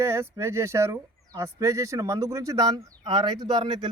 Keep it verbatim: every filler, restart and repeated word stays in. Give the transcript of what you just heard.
Spray చేశారు. ఆ spray చేసిన మందు గురించి దాని ఆ రైతు ద్వారానే తెలుసు.